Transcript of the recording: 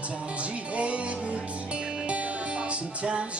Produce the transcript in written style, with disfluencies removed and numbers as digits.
Sometimes you hate it, sometimes.